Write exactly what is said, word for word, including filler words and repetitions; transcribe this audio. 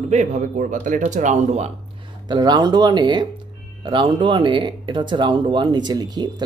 উঠবে, এভাবে করবা। তাহলে এটা হচ্ছে রাউন্ড ওয়ান। তাহলে রাউন্ড ওয়ানে রাউন্ড ওয়ানে এটা হচ্ছে রাউন্ড ওয়ান, নিচে লিখি। তাহলে।